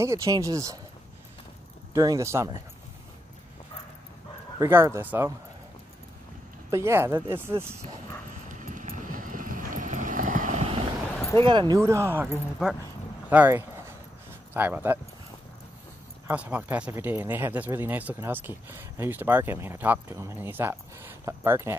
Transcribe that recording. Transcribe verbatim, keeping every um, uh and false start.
Think it changes during the summer. Regardless, though. But yeah, that it's this. They got a new dog. Sorry. Sorry about that. House I walk past every day, and they have this really nice looking husky. I used to bark at me, and I talked to him, and he stopped barking at